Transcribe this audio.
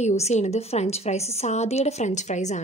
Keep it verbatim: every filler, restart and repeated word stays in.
Use ചെയ്യുന്നത് French fries, സാദിയുടെ French fries ആണ്.